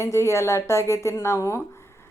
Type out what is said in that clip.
ఏం చెయ్యాలి, అట్టాగే తిన్నాము.